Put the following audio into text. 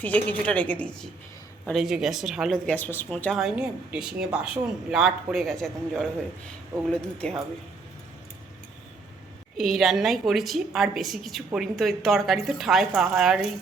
ফ্রিজে কিছুটা রেখে দিয়েছি। আর এই যে গ্যাসের হালত, গ্যাস ফ্যাস মোছা হয়নি, ড্রেসিংয়ে বাসন লাট পড়ে গেছে একদম জড়ো হয়ে, ওগুলো ধুতে হবে। এই রান্নাই করেছি, আর বেশি কিছু করিনি। তো তরকারি তো ঠায় খাওয়া হয়, আর এই।